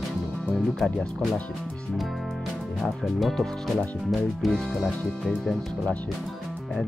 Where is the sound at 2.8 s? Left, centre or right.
Centre.